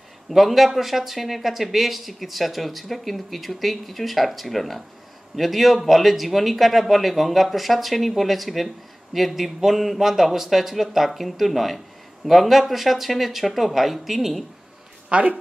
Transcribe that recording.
গঙ্গাপ্রসাদ সেনের কাছে বেশ চিকিৎসা চলছিল, কিন্তু কিছুতেই কিছু সারছিল না। যদিও বলে জীবনীকাররা বলে গঙ্গাপ্রসাদ সেনই বলেছিলেন যে দিব্যোন্মাদ অবস্থায় ছিল, তা কিন্তু নয়। গঙ্গাপ্রসাদ সেনের ছোট ভাই তিনি আরেক।